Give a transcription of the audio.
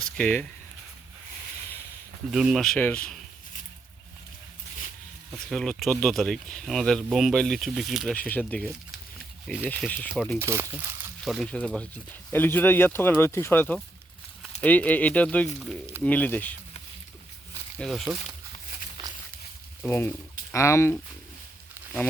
আজকে জুন মাসের, আজকে হলো 14 তারিখ। আমাদের বোম্বাই লিচু বিক্রি প্রায় শেষের দিকে। এই যে শেষে শর্টিং চলছে, শর্টিং শেষে বাসে চলছে। এই লিচুটা ইয়ার থেকে রোহিত থেকে সরে তো এইটা তুই মিলি দিস. এই দর্শক, এবং আম।